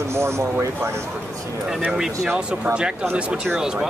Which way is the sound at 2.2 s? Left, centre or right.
Centre.